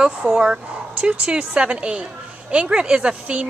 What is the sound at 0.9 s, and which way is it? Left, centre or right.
A woman's voice, right.